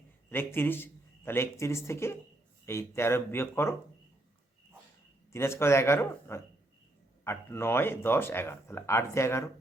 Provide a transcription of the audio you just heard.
তাহলে 31। তাহলে 31 থেকে এই 13 বিয়োগ করো, 3 8 11, 8 9 10 11, তাহলে 8 দিয়ে 11।